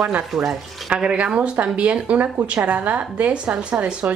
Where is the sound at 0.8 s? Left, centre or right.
Right.